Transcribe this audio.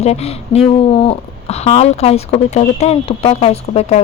ಅಂದರೆ ನೀವು ಹಾಲು ಕಾಯಿಸ್ಕೋಬೇಕಾಗುತ್ತೆ ಆ್ಯಂಡ್ ತುಪ್ಪ ಕಾಯಿಸ್ಕೋಬೇಕಾಗುತ್ತೆ.